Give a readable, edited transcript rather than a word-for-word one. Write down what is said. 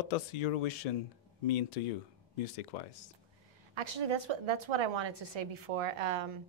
What does Eurovision mean to you, music-wise? Actually, that's what I wanted to say before.